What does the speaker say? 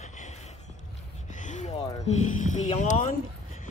You are beyond.